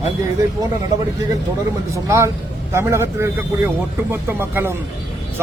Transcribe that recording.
அங்கே இதை போன்ற நடவடிக்கைகள் தொடரும் என்று சொன்னால் தமிழகத்தில் இருக்கக்கூடிய ஒட்டுமொத்த மக்களும்.